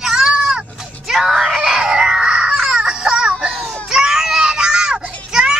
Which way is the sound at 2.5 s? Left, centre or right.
Centre.